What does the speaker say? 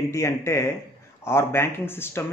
ఏంటి అంటే, our banking system.